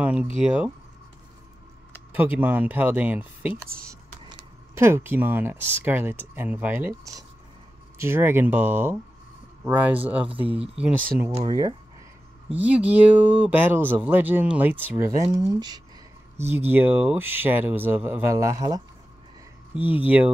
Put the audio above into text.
Go, Pokemon Paldean Fates, Pokemon Scarlet and Violet, Dragon Ball, Rise of the Unison Warrior, Yu-Gi-Oh! Battles of Legend, Light's Revenge, Yu-Gi-Oh! Shadows of Valhalla, Yu-Gi-Oh!